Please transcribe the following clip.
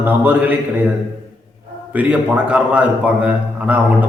நபர்களே கிடையாது. பெரிய பணக்காரராக இருப்பாங்க, ஆனால் அவங்கள்ட்ட.